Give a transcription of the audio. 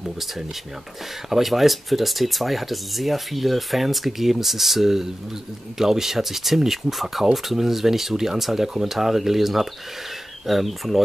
Mobistel nicht mehr. Aber ich weiß, für das T2 hat es sehr viele Fans gegeben. Es ist, glaube ich, hat sich ziemlich gut verkauft, zumindest wenn ich so die Anzahl der Kommentare gelesen habe von Leuten.